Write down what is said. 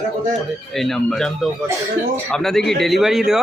এই নাম্বার। জানতেও পারবে। আপনাদের কি ডেলিভারি দেওয়া?